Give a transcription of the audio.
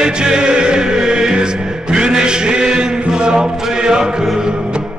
Güneşin zaptı yakın.